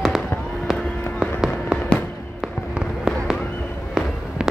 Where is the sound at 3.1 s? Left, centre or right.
Centre.